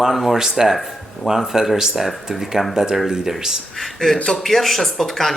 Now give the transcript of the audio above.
One more step, one further step to become better leaders. To pierwsze spotkanie.